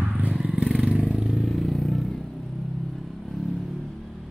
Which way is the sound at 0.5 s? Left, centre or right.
Centre.